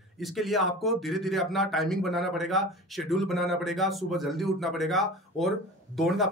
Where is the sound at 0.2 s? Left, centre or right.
Centre.